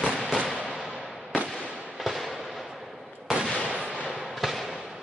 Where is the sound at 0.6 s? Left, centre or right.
Centre.